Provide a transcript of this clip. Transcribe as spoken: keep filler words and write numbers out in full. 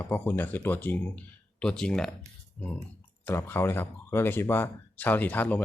ว่าคุณเนี่ยคือตัวจริงตัวจริงแหละ อืมสำหรับเขาเลยครับ ก็เลยคิดว่าชาวราศีธาตุลม